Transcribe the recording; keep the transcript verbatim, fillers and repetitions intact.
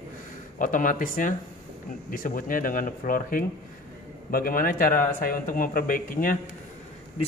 Otomatisnya disebutnya dengan floor hinge. Bagaimana cara saya untuk memperbaikinya? Di